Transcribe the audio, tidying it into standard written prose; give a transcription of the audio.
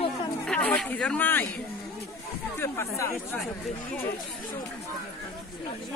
Ormai più è passato, dai.